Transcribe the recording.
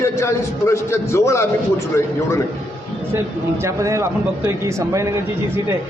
45 प्लसच्या जवळ आम्ही पोचलोय एवढं नाही. सर, ज्या पद्धतीने आपण बघतोय की संभाजीनगरची जी सीट आहे.